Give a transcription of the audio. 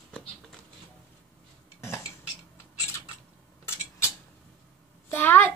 That